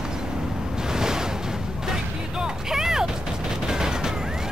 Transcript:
Safety is off. Help!